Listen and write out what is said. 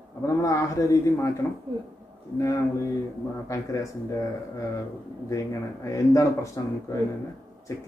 അപ്പോൾ നമ്മൾ ആഹാര രീതി മാറ്റണം. പിന്നെ നമ്മൾ ഈ പാൻക്രിയാസിൻ്റെ ഇത് എങ്ങനെ എന്താണ് പ്രശ്നം നമുക്ക് അതിനെ ചെക്ക്.